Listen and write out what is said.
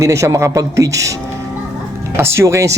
Hindi na siya makapag-teach. As you can see,